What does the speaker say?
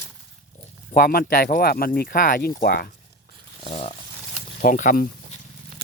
ความมั่นใจเขาว่ามันมีค่ายิ่งกว่า ทองคำ